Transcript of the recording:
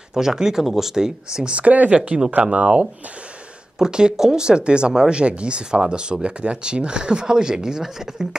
Então já clica no gostei, se inscreve aqui no canal, porque com certeza a maior jeguice falada sobre a creatina, eu falo jeguice, mas é brincadeira.